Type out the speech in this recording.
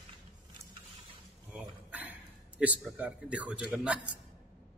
और इस प्रकार के देखो जगन्नाथ।